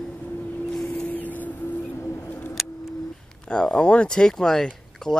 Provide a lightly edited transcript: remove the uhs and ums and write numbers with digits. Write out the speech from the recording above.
I want to take my